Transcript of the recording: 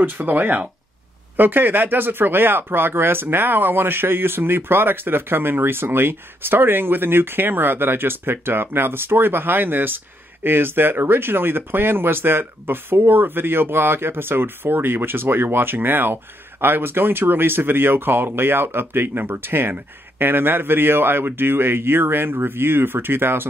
For the layout. Okay, that does it for layout progress. Now I want to show you some new products that have come in recently, starting with a new camera that I just picked up. Now, the story behind this is that originally the plan was that before Videoblog episode 40, which is what you're watching now, I was going to release a video called Layout Update number 10. And in that video, I would do a year-end review for